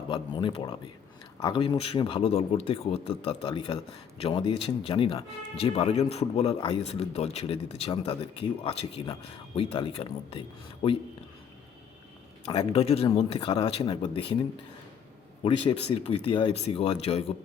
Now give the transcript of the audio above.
বারবার মনে পড়াবে। আগামী মরশুমে ভালো দল করতে কুয়াদ্রাত তার তালিকা জমা দিয়েছেন। জানি না যে 12 জন ফুটবলার আইএসএলের দল ছেড়ে দিতে চান তাদের কেউ আছে কি না ওই তালিকার মধ্যে। ওই এক ডজনের মধ্যে কারা আছেন একবার দেখে নিন। ওড়িশা এফসির পুইতিয়া, এফসি গোয়ার জয়গুপ্ত।